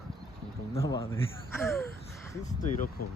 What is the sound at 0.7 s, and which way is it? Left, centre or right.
Speech, centre.